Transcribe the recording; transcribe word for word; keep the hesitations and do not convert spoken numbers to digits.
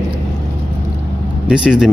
This is the